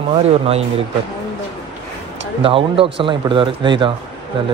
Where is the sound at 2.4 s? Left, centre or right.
Right.